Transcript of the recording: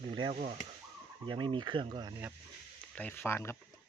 อยู่แล้วก็ ยังไม่มีเครื่องก็นี่ครับ ไลฟานครับ